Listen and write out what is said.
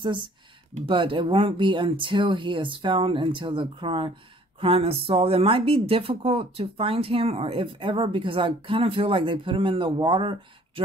But it won't be until he is found, until the crime is solved. It might be difficult to find him, or if ever, because I kind of feel like they put him in the water.